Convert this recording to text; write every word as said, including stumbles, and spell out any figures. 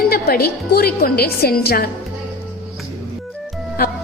இருந்தபடி கூறிக்கொண்டே சென்றார்.